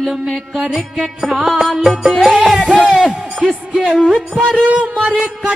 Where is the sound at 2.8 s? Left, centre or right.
Centre.